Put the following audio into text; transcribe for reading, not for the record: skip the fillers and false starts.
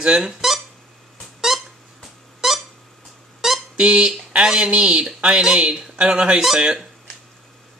In. The Ayanade, I don't know how you say it.